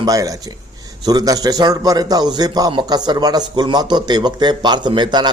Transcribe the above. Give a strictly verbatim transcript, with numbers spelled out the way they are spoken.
લંબાયેલા છે. સુરતના station road પર રહેતા હુઝેફા મકાસરવાડા સ્કૂલમાં હતો તે વખતે પાર્થ મહેતાના.